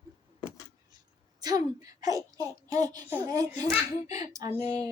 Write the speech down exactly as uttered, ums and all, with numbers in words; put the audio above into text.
Cham, hey, hey, hey, hey. Ane.